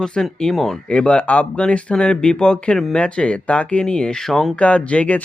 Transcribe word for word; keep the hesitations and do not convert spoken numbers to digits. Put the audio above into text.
হোসেন ইমন। এবার আফগানিস্তানের বিপক্ষের ম্যাচে তাকে নিয়ে শঙ্কা জেগেছে।